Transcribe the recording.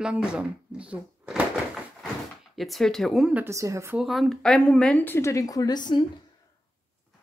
Langsam. So. Jetzt fällt er um, das ist ja hervorragend. Ein Moment hinter den Kulissen.